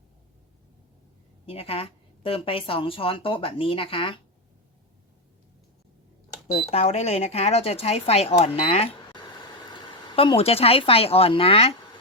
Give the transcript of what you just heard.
นี่นะคะ เติมไป2ช้อนโต๊ะแบบนี้นะคะ เปิดเตาได้เลยนะคะ เราจะใช้ไฟอ่อนนะ ป้าหมูจะใช้ไฟอ่อนนะ